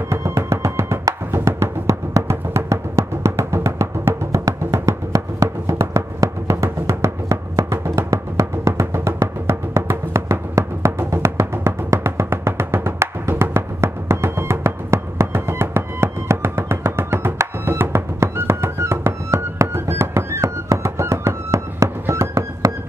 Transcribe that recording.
(no speech)